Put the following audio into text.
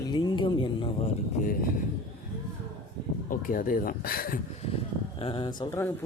லிங்கம் என்னவா இருக்குது? ஓகே, அதே தான் சொல்கிறாங்க.